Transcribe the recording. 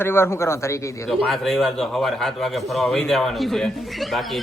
રવિવાર શું કરવાનું તારી કહી દે. જો 5 રવિવાર જો સવારે 7 વાગે ફરવા વહી જવાનું છે. બાકી.